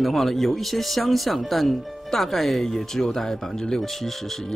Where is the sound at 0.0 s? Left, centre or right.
Centre.